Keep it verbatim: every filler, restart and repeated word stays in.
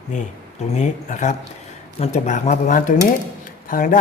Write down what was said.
นี่ตรงนี้นะครับ มันจะบากมาประมาณตรงนี้ทางด้าน